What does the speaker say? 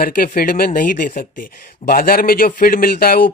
घर के फीड में नहीं दे सकते। बाजार में जो फीड मिलता है वो।